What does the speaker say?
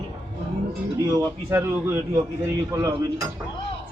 এটি অফিসার করলে হবে না।